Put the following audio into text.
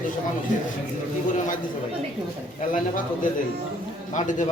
মানুষের কি করে মার দিছে ভাই, এর লাইনে পাথর দিয়ে দেয় মাটিতে।